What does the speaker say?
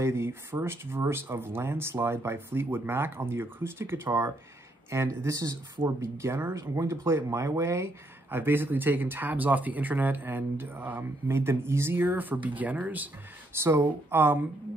The first verse of Landslide by Fleetwood Mac on the acoustic guitar, and this is for beginners. I'm going to play it my way. I've basically taken tabs off the internet and made them easier for beginners. So